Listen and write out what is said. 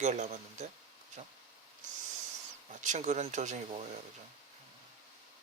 개월 남았는데, 그죠? 마침 그런 조짐이 보여요, 그죠?